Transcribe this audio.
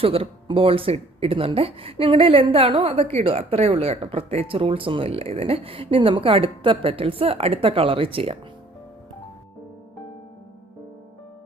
Sugar balls ഇടുന്നുണ്ട്. നിങ്ങളുടെ കയ്യിൽ എന്താണോ അതൊക്കെ ഇടുക, അത്രയേ ഉള്ളൂ കേട്ടോ. പ്രത്യേകിച്ച് റൂൾസൊന്നുമില്ല ഇതിന്. ഇനി നമുക്ക് അടുത്ത പെറ്റൽസ് അടുത്ത കളറിൽ ചെയ്യാം.